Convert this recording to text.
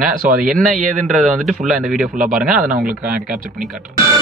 So அது என்ன ஏதுன்றதை வந்துட்டு ஃபுல்லாக இந்த வீடியோ ஃபுல்லாக பாருங்கள். அதை நான் உங்களுக்கு கேப்சர் பண்ணி காட்டுறேன்.